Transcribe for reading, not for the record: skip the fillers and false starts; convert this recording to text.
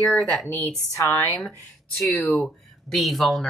That needs time to be vulnerable.